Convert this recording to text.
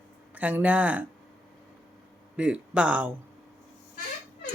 ครั้งหน้า หรือเปล่า